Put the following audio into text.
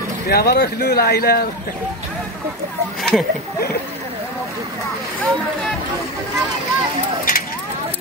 يا مرة شلو العيلة.